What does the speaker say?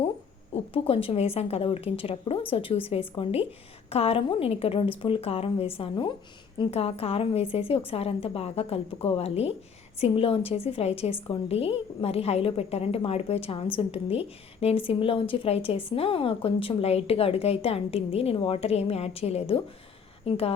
ఉప్పు కొంచెం వేసాం కదా ఉడికించేటప్పుడు, సో చూసి వేసుకోండి. కారము నేను ఇక్కడ 2 స్పూన్లు కారం వేసాను. ఇంకా కారం వేసేసి ఒకసారి అంతా బాగా కలుపుకోవాలి. సిమ్లో ఉంచేసి ఫ్రై చేసుకోండి. మరి హైలో పెట్టారంటే మాడిపోయే ఛాన్స్ ఉంటుంది. నేను సిమ్లో ఉంచి ఫ్రై చేసిన కొంచెం లైట్గా అడుగు అయితే అంటింది. నేను వాటర్ ఏమీ యాడ్ చేయలేదు. ఇంకా.